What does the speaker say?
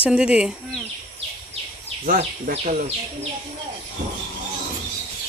দিদি। যা ব্যাগটা।